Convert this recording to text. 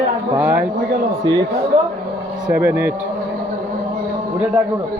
5 6 7 8।